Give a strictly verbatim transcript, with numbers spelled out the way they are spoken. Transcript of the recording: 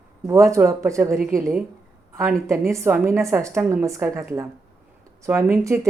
बुवा चोळप्पाच्या घरी गेले आणि त्यांनी स्वामींना साष्टांग नमस्कार घातला. स्वामींचे.